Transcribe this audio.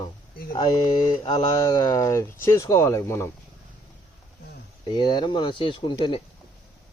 అవి అలా చేసుకోవాలి మనం. ఏదైనా మనం చేసుకుంటేనే.